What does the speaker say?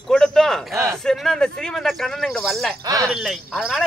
கொடுத்தோம். சின்ன அந்த ஸ்ரீமந்த கண்ணன் இங்க வரல. அதனால.